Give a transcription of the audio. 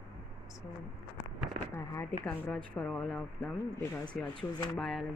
So I hearty congrats for all of them because you are choosing biology.